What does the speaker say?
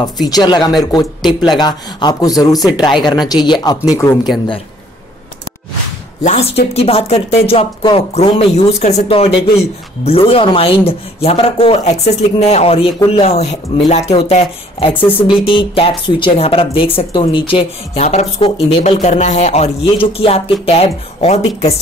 Feature लगा, मेरे को टिप लगा, आपको ज़रूर से ट्राई करना चाहिए अपने क्रोम के अंदर। लास्ट टिप की बात करते हैं जो आपको क्रोम में यूज कर सकते हो और that will blow your mind. यहाँ पर आपको एक्सेस लिखना है और ये कुल मिला के होता है accessibility tab switcher. यहाँ पर आप देख सकते हो नीचे, यहाँ पर आपको इनेबल करना है और ये जो कि आपके टैब और भी।